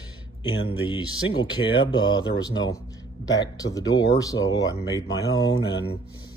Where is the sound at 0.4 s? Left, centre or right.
Centre.